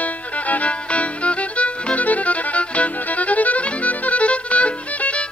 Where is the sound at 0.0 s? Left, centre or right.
Left.